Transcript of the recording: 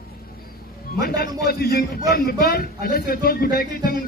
Man dan mɔ ci yieen kɛ gua̱a̱th mi bär, a lɛ cɛ thɔl guday ki taŋ